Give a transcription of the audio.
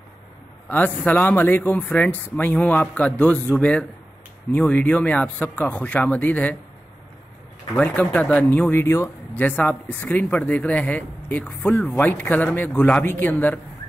अस्सलाम वालेकुम फ्रेंड्स, मैं हूं आपका दोस्त ज़ुबैर। न्यू वीडियो में आप सबका खुशामदीद है। Welcome to the new video. जैसा आप स्क्रीन पर देख रहे हैं, एक full white colour में गुलाबी के अंदर।